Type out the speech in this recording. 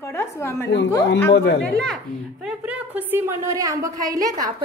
ମାଙ୍କଡ଼ ଶୁଆମାନଙ୍କୁ ଆମ୍ବ ଦେଲା। ପୁରା ପୁରା ଖୁସି ମନରେ ଆମ୍ବ ଖାଇଲେ। ତାପରେ।